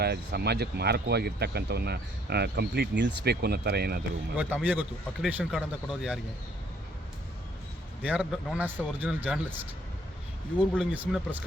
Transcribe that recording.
ಸಮಾಜಕ್ಕೆ ಮಾರಕವಾಗಿರ್ತಕ್ಕಂಥವನ್ನ ಕಂಪ್ಲೀಟ್ ನಿಲ್ಲಿಸಬೇಕು ಅನ್ನೋ ಥರ ಏನಾದರೂ? ಇವಾಗ ತಮಗೆ ಗೊತ್ತು, ಅಕ್ರಿಡೇಷನ್ ಕಾರ್ಡ್ ಅಂತ ಕೊಡೋದು ಯಾರಿಗೆ? They are known as the original journalist. ಇವ್ರುಗಳಿಗೆ ಸುಮ್ಮನೆ ಪ್ರೆಸ್.